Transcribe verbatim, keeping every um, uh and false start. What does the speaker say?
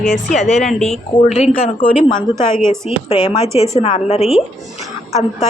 తాగేసి, అదేనండి cool drink అనుకొని మందు తాగేసి ప్రేమ చేసిన అల్లరి అంతా.